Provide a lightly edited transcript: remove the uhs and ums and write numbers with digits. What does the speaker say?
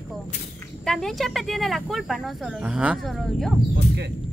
También Chepe tiene la culpa, no solo yo. ¿Por qué?